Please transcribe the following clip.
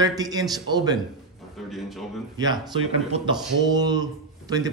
30-inch oven. A 30-inch oven? Yeah, so you can put the whole 20.